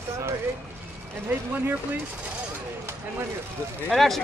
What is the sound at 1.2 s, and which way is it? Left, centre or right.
Speech, right.